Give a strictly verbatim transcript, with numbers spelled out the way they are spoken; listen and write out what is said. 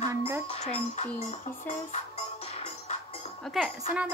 hundred twenty pieces. Okay, so now.